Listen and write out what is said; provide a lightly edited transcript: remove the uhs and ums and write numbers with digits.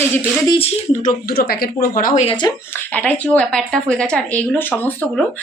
এই যে বেঁধে দিয়েছি, দুটো দুটো প্যাকেট পুরো ভরা হয়ে গেছে, অ্যাটাচিও প্যাকটা হয়ে গেছে। আর এইগুলো সমস্তগুলো।